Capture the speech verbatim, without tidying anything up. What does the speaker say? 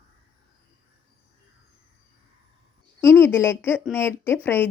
ഇനി ഇതിലേക്ക് നേരത്തെ ഫ്രൈ